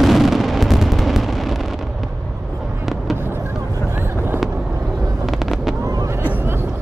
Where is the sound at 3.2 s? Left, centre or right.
Right.